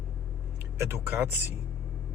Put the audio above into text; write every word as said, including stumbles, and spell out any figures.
Edukacji.